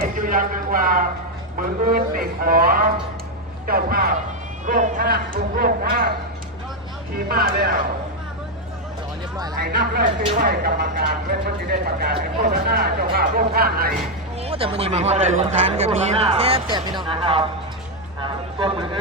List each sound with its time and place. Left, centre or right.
0.0 s a sound: right
1.5 s speech: right
7.3 s speech: right
9.6 s speech: right
14.4 s speech: right
18.2 s a sound: centre